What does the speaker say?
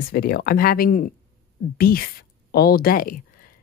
Video. I'm having beef all day.